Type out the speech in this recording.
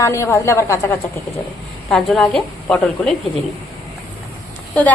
নিয়ে ভাজলে আবার কাঁচা কাঁচা থেকে যাবে, তার জন্য আগে পটলগুলোই ভেজে নিই। তো।